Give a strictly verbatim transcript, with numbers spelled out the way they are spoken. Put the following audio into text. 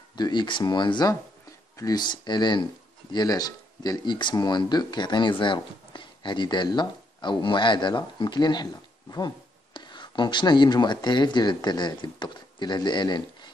De x moins un plus ln ديال اش؟ ديال x moins deux كيعطيني zéro. هذه داله أو معادلة يمكن لي نحلها، مفهوم؟ Donc شنو هي مجموعة التعريف ديال الدالة هذه بالضبط، ديال هاد ln؟